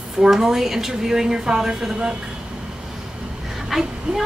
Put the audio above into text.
Formally interviewing your father for the book?